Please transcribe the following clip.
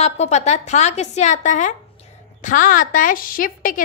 आपको पता है था किससे आता है? था आता है शिफ्ट के।